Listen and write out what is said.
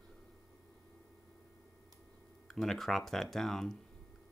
I'm going to crop that down.